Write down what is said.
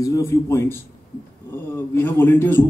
These were a few points. We have volunteers who